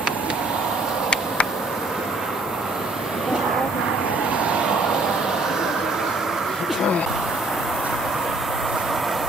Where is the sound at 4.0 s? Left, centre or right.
Right.